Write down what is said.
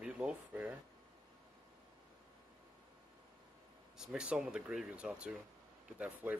Meatloaf right here. Let's mix some with the gravy on top too. Get that flavor.